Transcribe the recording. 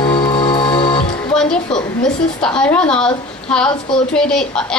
Wonderful. Mrs. Tahira Naz has portrayed